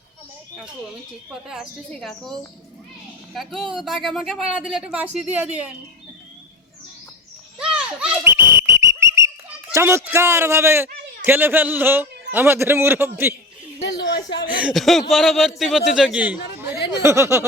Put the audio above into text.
কাকু, আমি ঠিক পথে আসতেছি। কাকু, কাকু, দাগ আমাকে পাড়া দিলে একটু বাসি দিয়ে দিয়েন। চমৎকার ভাবে খেলে ফেললো আমাদের মুরব্বী। পরবর্তী প্রতিযোগী।